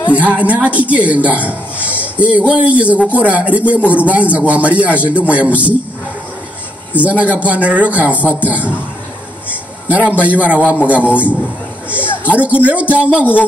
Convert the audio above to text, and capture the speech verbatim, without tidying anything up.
Nta nta kigenda. Eh, we nigeze gukora rimwe mu rubanza rwa mariage ndi mu M C, zana agapantaro rero kamfata, narambaye ibara wa mugabo we. Hari ukuntu rero utamba ngo.